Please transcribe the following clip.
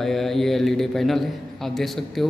ये LED panel है, आप देख सकते हो।